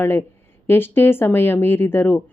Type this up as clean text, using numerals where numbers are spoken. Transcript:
ಎಷ್ಟೇ ಸಮಯ ಮೀರಿದರೂ.